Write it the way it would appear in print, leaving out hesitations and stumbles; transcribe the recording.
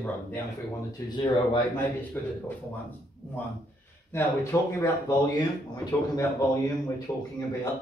Write them down if we wanted to, 0, 8, maybe it's good to do it for one. Now we're talking about volume. When we're talking about volume, we're talking about